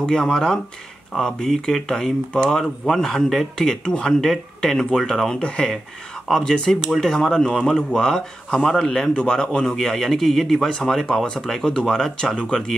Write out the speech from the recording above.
हो गया हमारा अभी के टाइम पर 100, ठीक है, 210 वोल्ट अराउंड है। अब जैसे ही वोल्टेज हमारा नॉर्मल हुआ, हमारा लैम्प दोबारा ऑन हो गया, यानी कि ये डिवाइस हमारे पावर सप्लाई को दोबारा चालू कर दिए।